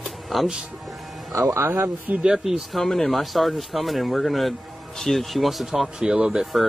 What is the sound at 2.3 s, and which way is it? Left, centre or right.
Speech, centre.